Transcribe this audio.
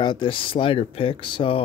Out this slider pick, so.